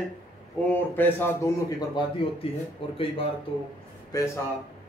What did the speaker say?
और पैसा दोनों की बर्बादी होती है और कई बार तो पैसा।